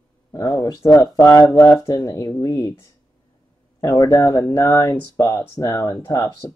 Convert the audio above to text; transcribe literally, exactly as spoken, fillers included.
Oh, we're still at five left in Elite. And we're down to nine spots now in Topps.